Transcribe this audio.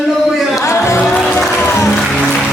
Alleluia.